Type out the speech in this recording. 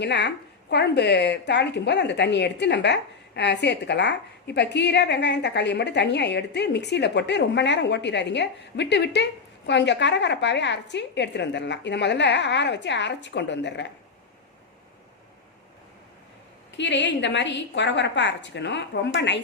குழம்பு தாளிக்கும் போது அந்த தண்ணியை எடுத்து நம்ம சேர்த்துக்கலாம். இப்போ கீரை, வெங்காயம், தக்காளியை மட்டும் தனியாக எடுத்து மிக்சியில் போட்டு ரொம்ப நேரம் ஓட்டிடாதீங்க. விட்டு விட்டு கொஞ்சம் கரகரப்பாகவே அரைச்சி எடுத்துகிட்டு வந்துடலாம். இதை முதல்ல ஆற வச்சு அரைச்சி கொண்டு வந்துடுறேன். கீரையை இந்த மாதிரி கொரகொரப்பாக அரைச்சிக்கணும். ரொம்ப.